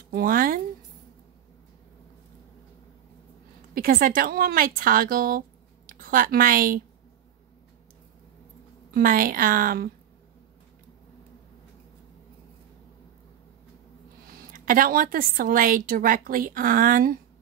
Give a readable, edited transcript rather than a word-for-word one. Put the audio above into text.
One, because I don't want my toggle, I don't want this to lay directly on.